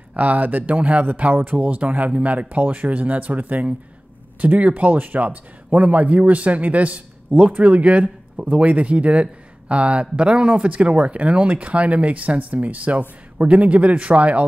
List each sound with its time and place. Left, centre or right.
0.1 s speech: right